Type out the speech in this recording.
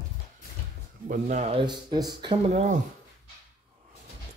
But now it's coming along.